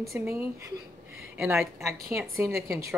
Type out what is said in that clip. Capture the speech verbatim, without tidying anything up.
To me, and I, I can't seem to control.